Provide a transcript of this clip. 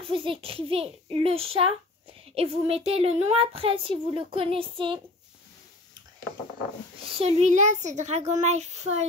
Vous écrivez le chat et vous mettez le nom après si vous le connaissez. Celui-là, c'est Drago Malfoy.